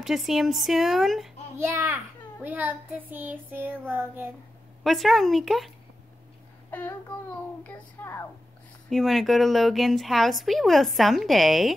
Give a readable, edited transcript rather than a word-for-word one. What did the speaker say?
To see him soon? Yeah, we hope to see you soon, Logan. What's wrong, Meekah? I'm gonna go to Logan's house. You want to go to Logan's house? We will someday.